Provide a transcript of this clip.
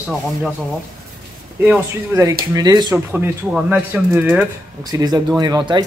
Ça, on rentre bien son ventre. Et ensuite, vous allez cumuler sur le premier tour un maximum de V-up. Donc c'est les abdos en éventail.